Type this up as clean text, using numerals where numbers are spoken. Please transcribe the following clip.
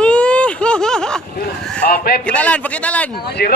Oh, Pakitalan, pakitalan.